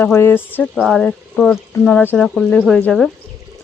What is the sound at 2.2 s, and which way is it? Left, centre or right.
Speech, centre.